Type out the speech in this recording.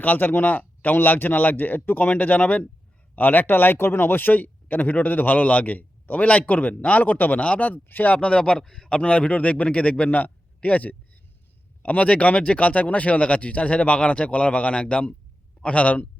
কালচারগুলো কেমন লাগছে না লাগছে একটু কমেন্টে জানাবেন, আর একটা লাইক করবেন অবশ্যই, কেন ভিডিওটা যদি ভালো লাগে তবে লাইক করবেন, না হলে করতে হবে না। আপনার সে আপনাদের ব্যাপার, আপনারা ভিডিও দেখবেন কি দেখবেন না, ঠিক আছে। আমার যে গ্রামের যে কালচারগুলো সেগুলো দেখাচ্ছি। চার সাইডে বাগান আছে, কলার বাগান একদম অসাধারণ।